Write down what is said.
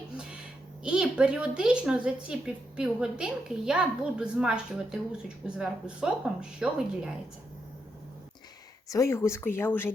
І періодично за ці півгодинки я буду змащувати гусочку зверху соком, що виділяється. Свою гуску я вже